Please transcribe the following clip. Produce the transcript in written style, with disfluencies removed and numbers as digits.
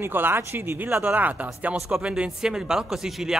Nicolaci di Villadorata. Stiamo scoprendo insieme il barocco siciliano.